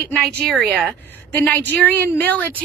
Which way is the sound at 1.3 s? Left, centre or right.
Left.